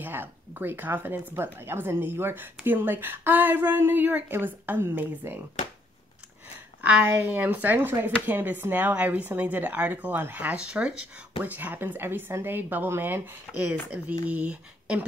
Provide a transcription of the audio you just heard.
Have great confidence, but like I was in New York feeling like I run New York. It was amazing. I am starting to write for Cannabis Now. I recently did an article on Hash Church, which happens every Sunday. Bubble Man is the